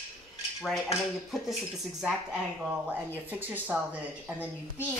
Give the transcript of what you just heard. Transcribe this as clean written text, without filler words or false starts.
Right, and then you put this at this exact angle and you fix your selvage and then you beat.